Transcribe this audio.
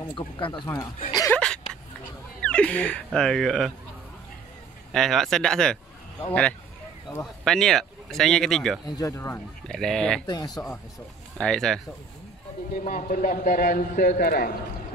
Muka pekan tak semangat. Ayo. Eh, awak sedap sir? Tak Allah. Tak Allah. Lepas ni tak? Saingan ketiga. Enjoy the run. Baik. Yang penting esok ah, esok. Baik sir. Di kemah pendaftaran sekarang.